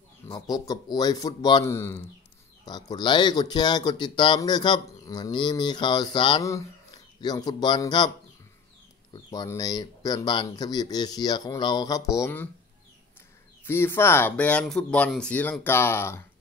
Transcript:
มาพบกับอวยฟุตบอล ฝากกดไลค์กดแชร์กดติดตามด้วยครับ วันนี้มีข่าวสาร เรื่องฟุตบอลครับ ฟุตบอลในเพื่อนบ้านทวีปเอเชียของเราครับผม ฟีฟ่าแบนฟุตบอลศรีลังกา